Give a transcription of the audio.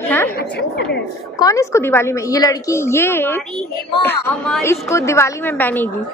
हाँ? अच्छा लग रहा है। कौन इसको दिवाली में, ये लड़की ये इसको दिवाली में पहनेगी।